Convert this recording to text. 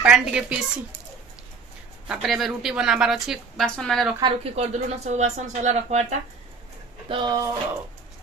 ପାନି ଟିକେ ପିଇସି। ତାପରେ ଏବେ ରୁଟି ବନାବାର ଅଛି। ବାସନ ମାନେ ରଖା ରୁଖି କରିଦେଲୁନ, ସବୁ ବାସନ ସରିଲା ରଖବାରଟା। ତ।